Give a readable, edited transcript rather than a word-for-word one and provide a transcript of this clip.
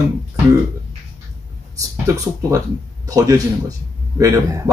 그 습득 속도가 좀 더뎌지는 거지. 외려.